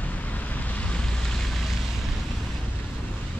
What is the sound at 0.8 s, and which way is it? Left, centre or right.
Waves, left.